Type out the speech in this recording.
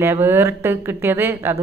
വേറിട്ട് കിട്ടിയത്. അത്.